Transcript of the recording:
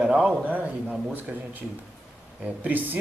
Geral, né? E na música a gente precisa.